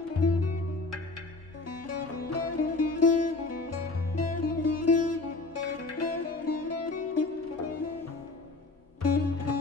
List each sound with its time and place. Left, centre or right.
0.2 s music: left
1.8 s music: left
9.0 s music: left